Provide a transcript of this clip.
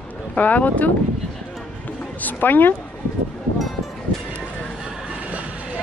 Waar waren we toe? Spanje?